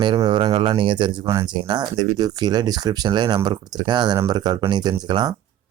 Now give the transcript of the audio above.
மேலும் விவரங்கள்லாம் நீங்கள் தெரிஞ்சுக்கணும்னு நினச்சிங்கன்னா இந்த வீடியோ கீழே டிஸ்கிரிப்ஷனில் நம்பர் கொடுத்துருக்கேன். அந்த நம்பருக்கு கால் பண்ணி தெரிஞ்சுக்கலாம்.